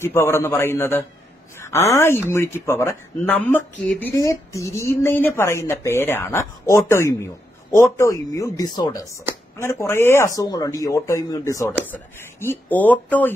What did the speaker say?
Power എന്ന് പറയുന്നത്. ആ ഇമ്മ്യൂണിറ്റി പവർ നമുക്കെതിരെ തിരിയുന്നതിന് പറയുന്ന പേരാണ് auto immune disorders. അങ്ങനെ കുറെ അസുഖങ്ങളുണ്ട് ഈ ഓട്ടോ ഇമ്മ്യൂൺ ഡിസോർഡേഴ്സിന്. ഈ ഓട്ടോ